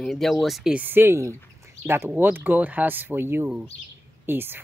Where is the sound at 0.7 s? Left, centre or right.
Right.